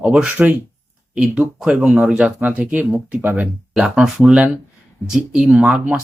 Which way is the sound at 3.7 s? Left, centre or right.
Centre.